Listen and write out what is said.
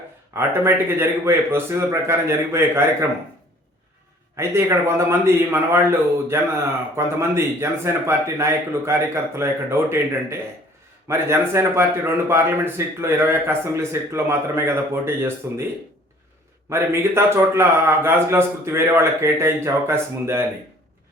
ఆటోమేటిక్గా జరిగిపోయే ప్రొసీజర్ ప్రకారం జరిగిపోయే కార్యక్రమం. అయితే ఇక్కడ కొంతమంది మన వాళ్ళు కొంతమంది జనసేన పార్టీ నాయకులు, కార్యకర్తల యొక్క డౌట్ ఏంటంటే, మరి జనసేన పార్టీ 2 పార్లమెంట్ సీట్లు, 21 అసెంబ్లీ సీట్లో మాత్రమే కదా పోటీ చేస్తుంది, మరి మిగతా చోట్ల ఆ గాజు గ్లాస్ గుర్తు వేరే వాళ్ళకి కేటాయించే అవకాశం ఉందా అని.